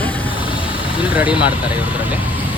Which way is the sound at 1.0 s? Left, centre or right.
Centre.